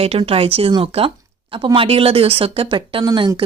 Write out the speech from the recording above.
Try ചെയ്ത് നോക്കാം. അപ്പോൾ മടിയുള്ള ദിവസമൊക്കെ പെട്ടെന്ന് നിങ്ങൾക്ക്